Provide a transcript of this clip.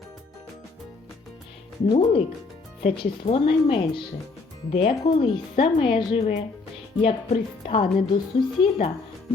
Нулик – це число найменше, деколи й саме живе. Як пристане до сусіда,